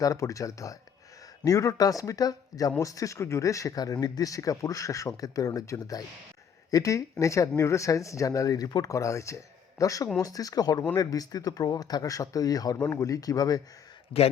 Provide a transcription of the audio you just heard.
দ্বারা পরিচালিত হয়, নিউরোট্রান্সমিটার যা মস্তিষ্ক জুড়ে শেখার নির্দেশিকা পুরস্কার সংকেত প্রেরণের জন্য দায়ী। এটি নেচার নিউরোসায়েন্স জার্নালে রিপোর্ট করা হয়েছে। দর্শক, মস্তিষ্কে হরমোনের বিস্তৃত প্রভাব থাকা সত্ত্বেও এই হরমোনগুলি কীভাবে জ্ঞান